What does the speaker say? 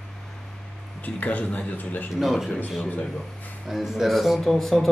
Czyli każdy znajdzie coś dla siebie No, oczywiście. interesującego. A więc teraz Są to